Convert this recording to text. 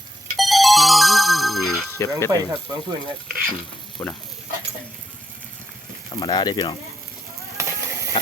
โอ้ย เชฟเป็ด เปลืองไฟครับ เปลืองฟืนครับ พุ้นน่ะ ธรรมดาเด้พี่น้อง ผั